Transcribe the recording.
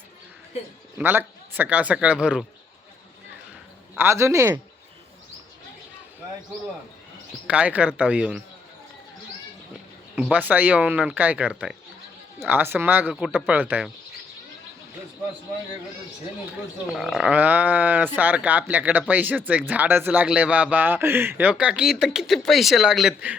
मला सकाळ सकाळ भरू अजून ये. काय करू? काय करता येऊन? बसा येऊन आणि काय करताय असं माग कुठं पळताय? 10-5 माझ्याकडे छेनी कसं? सारखं आपल्याकडे पैशाचं एक झाडच लागलंय बाबा. हो का की इथं किती पैसे लागलेत.